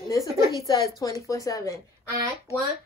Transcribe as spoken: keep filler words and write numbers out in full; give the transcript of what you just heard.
This is what he says twenty-four seven. I want.